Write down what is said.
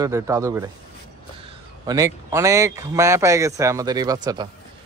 একটু আদর করে। অনেক অনেক মায়া পেয়ে গেছে আমাদের এই বাচ্চাটা।